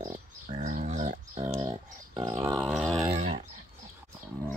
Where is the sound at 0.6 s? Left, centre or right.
Right.